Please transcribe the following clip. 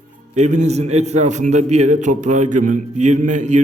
Evinizin etrafında bir yere toprağa gömün. 20